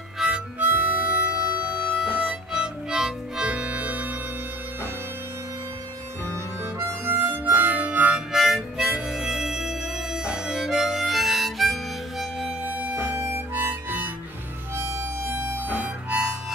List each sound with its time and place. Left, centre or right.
0.2 s harmonica: centre
0.6 s harmonica: right
1.9 s harmonica: centre
6.3 s harmonica: right
8.3 s harmonica: centre
12.6 s harmonica: right
14.8 s harmonica: right
15.2 s music: right
15.8 s harmonica: centre